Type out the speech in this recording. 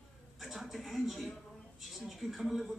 I talked to Angie. She said you can come and live with